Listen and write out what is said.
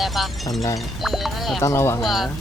ได้ปะ ทำได้ เออ นั่นแหละ เราต้องระวังนะ